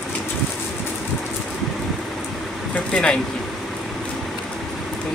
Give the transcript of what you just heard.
59 की। तो।